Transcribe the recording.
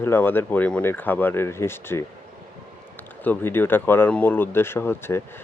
হলো আমাদের পরীমনির খাবারের হিস্ট্রি। তো ভিডিওটা করার মূল উদ্দেশ্য হচ্ছে,